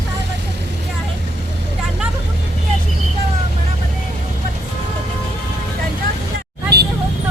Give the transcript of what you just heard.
साहेबांच्या मुली आहेत, त्यांना बघून कुठली अशी तुमच्या मनामध्ये हे उपस्थित होते की त्यांच्यावर तुम्ही इथे होत.